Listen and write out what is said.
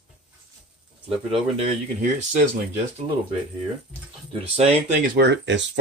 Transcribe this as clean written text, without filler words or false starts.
Flip it over in there. You can hear it sizzling just a little bit here. Do the same thing as far